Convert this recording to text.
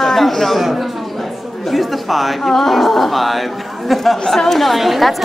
No, no. Use the 5. You can use the 5. So annoying. That's